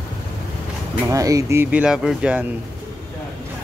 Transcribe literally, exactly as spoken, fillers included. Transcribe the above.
Mga A D B lover dyan.